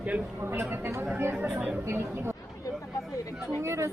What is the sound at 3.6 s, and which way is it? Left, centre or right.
Speech, right.